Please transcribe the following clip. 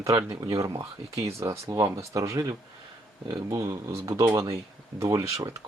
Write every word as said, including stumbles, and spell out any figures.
Центральний універмаг, який, за словами старожилів, е, був збудований доволі швидко.